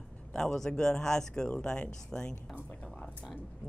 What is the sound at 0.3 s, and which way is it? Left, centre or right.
Speech, centre.